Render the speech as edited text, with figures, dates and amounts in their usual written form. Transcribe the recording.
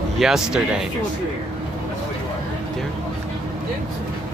Yesterday. Dear.